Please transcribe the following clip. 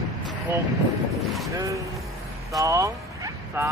6 1 2 3.